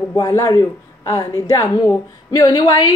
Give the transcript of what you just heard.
Gbogbo aláre o, àní dààmú o, mi ò ní wáyé.